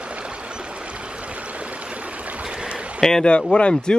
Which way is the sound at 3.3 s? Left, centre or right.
Left.